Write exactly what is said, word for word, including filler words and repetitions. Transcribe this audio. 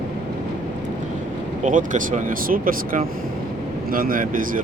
Погодка сьогодні суперська. На небі.